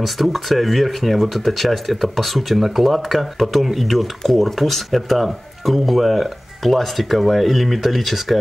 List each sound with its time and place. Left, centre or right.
0.0 s speech: centre